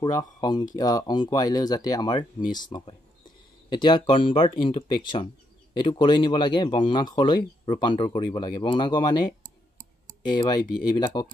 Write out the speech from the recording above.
সুৰা অংক আহিলেও যাতে আমাৰ মিছ নহয়। এতিয়া convert into fraction, এইটো ক'লৈ নিব লাগে? ভগ্নাংশলৈ ৰূপান্তৰ কৰিব লাগে। ভগ্নাংশ মানে এ বাই বি, এইবিলাকক।